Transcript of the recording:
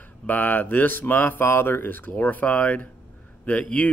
By this my Father is glorified, that you